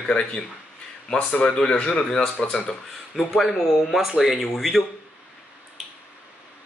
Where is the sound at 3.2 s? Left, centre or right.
Centre.